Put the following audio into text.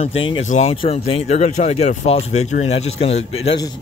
Thing. It's a long-term thing. They're going to try to get a false victory, and that's just.